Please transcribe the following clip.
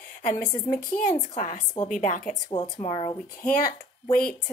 And Mrs. McKeon's class will be back at school tomorrow. We can't wait to